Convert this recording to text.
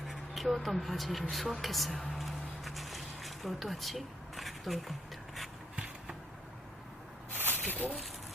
키웠던 바질을 수확했어요. 이것도 같이 넣을 겁니다. 그리고